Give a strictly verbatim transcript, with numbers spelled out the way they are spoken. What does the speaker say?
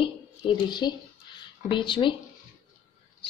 ये देखिए बीच में।